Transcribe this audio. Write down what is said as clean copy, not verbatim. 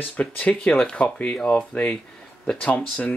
This particular copy of the Thomson.